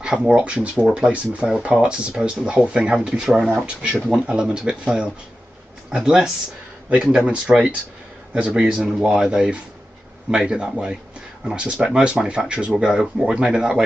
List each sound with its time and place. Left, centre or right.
0.0 s speech: centre